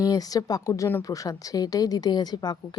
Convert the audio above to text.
নিয়ে এসছে পাকুর জন্য প্রসাদ, সেইটাই দিতে গেছি পাকুকে।